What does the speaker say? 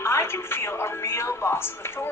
I can feel a real loss of authority.